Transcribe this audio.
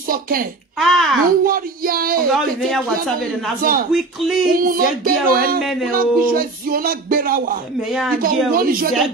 Sọkẹn. Ah. Nu worry ya. Ọga, ọ ne ya wa ta vbe na go quickly. Zẹgiẹ o, ẹmẹmẹ o. Una gbera wa. Ẹmẹ ya gie o,